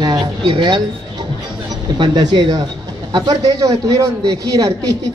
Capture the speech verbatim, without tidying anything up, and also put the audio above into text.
Irreal, de fantasía y todo. Aparte ellos estuvieron de gira artística.